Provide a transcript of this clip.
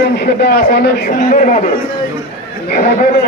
সেটা অনেক সুন্দরভাবে। সকলে।